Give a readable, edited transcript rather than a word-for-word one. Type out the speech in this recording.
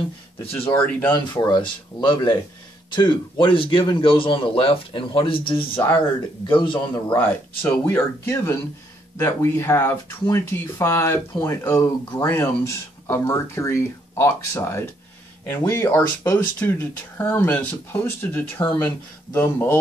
This is already done for us. Lovely. 2, what is given goes on the left and what is desired goes on the right. So we are given that we have 25.0 grams of mercury oxide, and we are supposed to determine the